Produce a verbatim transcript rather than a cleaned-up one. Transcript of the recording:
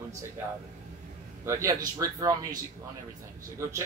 Wouldn't say die. But, but yeah, just Rick Ferrell Music on everything. So go check.